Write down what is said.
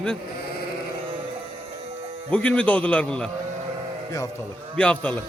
Bugün mü doğdular bunlar? Bir haftalık. Bir haftalık.